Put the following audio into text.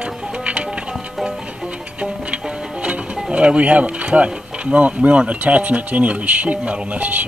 That way we haven't cut, we aren't attaching it to any of the sheet metal necessarily.